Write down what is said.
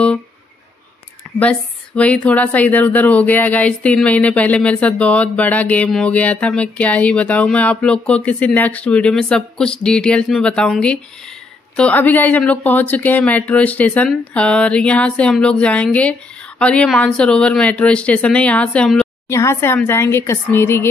बस वही थोड़ा सा इधर उधर हो गया गाइज। 3 महीने पहले मेरे साथ बहुत बड़ा गेम हो गया था, मैं क्या ही बताऊं। मैं आप लोग को किसी नेक्स्ट वीडियो में सब कुछ डिटेल्स में बताऊंगी। तो अभी गाइज हम लोग पहुंच चुके हैं मेट्रो स्टेशन और यहाँ से हम लोग जाएंगे। और ये मानसरोवर मेट्रो स्टेशन है, यहाँ से हम जाएंगे कश्मीरी गेट।